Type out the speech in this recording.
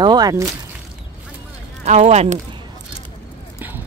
เอาอัน